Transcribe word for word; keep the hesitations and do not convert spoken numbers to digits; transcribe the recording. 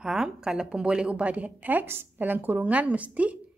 Faham? Kalau pemboleh ubah dia X, dalam kurungan mesti.